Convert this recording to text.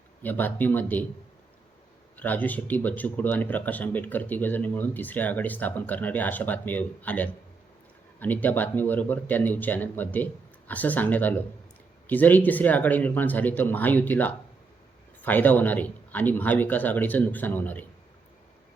या बातमीमध्ये राजू शेट्टी, बच्चू कडू आणि प्रकाश आंबेडकर तिघंजण मिळून तिसरी आघाडी स्थापन करणारे अशा बातम्या आल्यात. आणि त्या बातमीबरोबर त्या न्यूज चॅनलमध्ये असं सांगण्यात आलं की जर ही तिसरी आघाडी निर्माण झाली तर महायुतीला फायदा होणार आहे आणि महाविकास आघाडीचं नुकसान होणार आहे.